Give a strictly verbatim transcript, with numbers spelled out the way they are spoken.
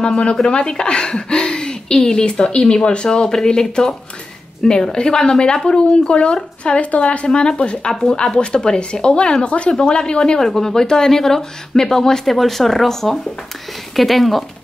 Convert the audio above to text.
Más monocromática. Y listo. Y mi bolso predilecto negro. Es que cuando me da por un color, ¿sabes? Toda la semana, pues apu- apuesto por ese. O bueno, a lo mejor si me pongo el abrigo negro, como voy todo de negro, me pongo este bolso rojo que tengo.